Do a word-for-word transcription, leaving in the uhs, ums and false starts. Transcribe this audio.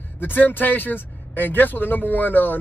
The Temptations, and guess what the number one uh,